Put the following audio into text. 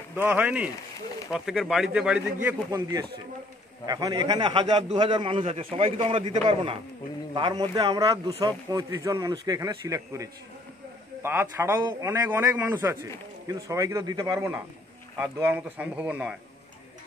দেওয়া হয়নি, প্রত্যেকের বাড়িতে বাড়িতে গিয়ে কুপন দিয়ে এসছে। এখন এখানে 1000-2000 মানুষ আছে, সবাইকে তো আমরা দিতে পারবো না। তার মধ্যে আমরা 235 জন মানুষকে এখানে সিলেক্ট করেছি। তাছাড়াও অনেক অনেক মানুষ আছে, কিন্তু সবাইকে তো দিতে পারবো না, আর দেওয়ার মতো সম্ভব নয়।